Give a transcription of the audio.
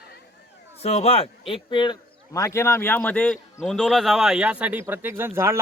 सहभाग एक पेड माँ के नाम यामध्ये नोंदवला जावा, यासाठी प्रत्येकजण झाड.